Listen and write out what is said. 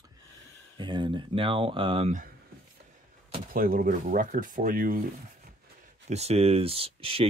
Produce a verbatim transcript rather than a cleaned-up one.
And now um, I'll play a little bit of a record for you. This is Shake.